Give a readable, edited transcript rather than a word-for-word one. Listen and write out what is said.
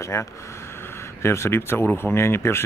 Nie? 1 lipca uruchomienie, 1